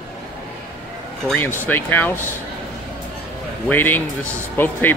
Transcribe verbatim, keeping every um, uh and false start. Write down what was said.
Korean Steakhouse. Waiting. This is both tables.